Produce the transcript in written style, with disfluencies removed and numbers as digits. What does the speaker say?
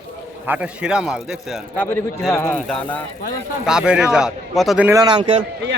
হাটের সেরা মাল দেখছেন, কাবেরি ভুট্টি, হ্যাঁ, এরকম দানা কাবেরি জাত। কতদিন নিলেন আঙ্কেল?